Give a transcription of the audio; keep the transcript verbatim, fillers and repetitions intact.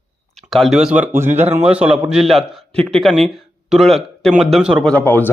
काल दिवसभर उजनी धरणमुळे सोलापूर जिल्ह्यात ठिकठिकाणी तुरळक ते मध्यम स्वरूपाचा पाऊस झाला.